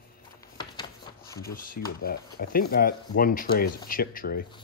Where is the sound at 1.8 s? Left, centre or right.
Left.